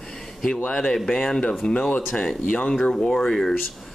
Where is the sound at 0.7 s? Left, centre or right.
Centre.